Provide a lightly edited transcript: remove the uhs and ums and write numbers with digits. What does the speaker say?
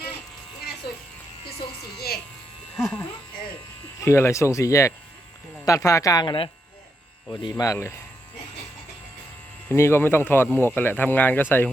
ง่ายสุดคือทรงสี่แยก เออ คืออะไรทรงสี่แยก ตัดผ่ากลางอะนะ โอ้ดีมากเลย ทีนี้ก็ไม่ต้องถอดหมวกกันแหละทำงานก็ใส่